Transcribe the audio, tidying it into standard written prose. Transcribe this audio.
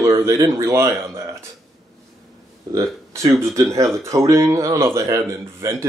They didn't rely on that. The tubes didn't have the coating. I don't know if they hadn't invented